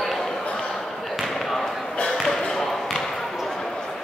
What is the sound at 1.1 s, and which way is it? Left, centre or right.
Basketball bounce, centre.